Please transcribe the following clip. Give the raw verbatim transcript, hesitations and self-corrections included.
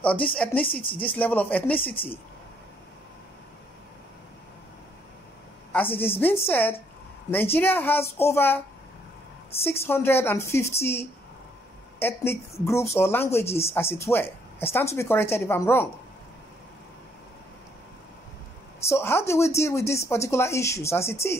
Or this ethnicity, this level of ethnicity? As it is being said, Nigeria has over six hundred and fifty ethnic groups or languages, as it were. I stand to be corrected if I'm wrong. So how do we deal with these particular issues as it is?